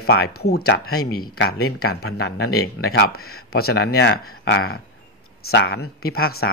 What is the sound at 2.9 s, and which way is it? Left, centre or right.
Speech, left.